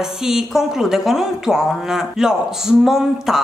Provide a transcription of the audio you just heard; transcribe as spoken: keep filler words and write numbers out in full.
Si conclude con un tuon, l'ho smontato.